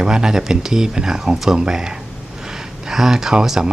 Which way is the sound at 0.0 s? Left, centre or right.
Centre.